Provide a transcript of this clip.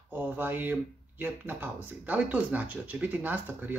je na pauzi. Da li to znači da će biti nastavka